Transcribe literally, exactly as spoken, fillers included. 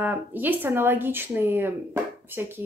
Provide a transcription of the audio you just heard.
Есть аналогичные всякие.